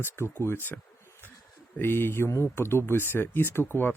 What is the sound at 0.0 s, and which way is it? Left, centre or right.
Speech, left.